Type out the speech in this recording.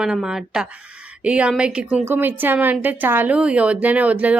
అన్నమాట. ఇక ఆమెకి కుంకుమ ఇచ్చామంటే చాలు, ఇక వదలనే వదలదు.